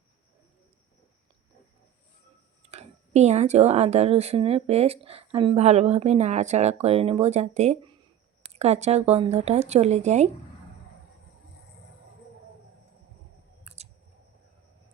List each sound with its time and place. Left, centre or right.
2.6 s speech: right
13.7 s scissors: right